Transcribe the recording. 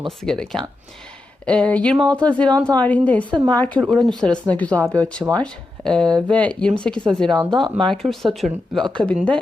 Olması gereken. 26 Haziran tarihinde ise Merkür-Uranüs arasında güzel bir açı var. Ve 28 Haziran'da Merkür-Satürn ve akabinde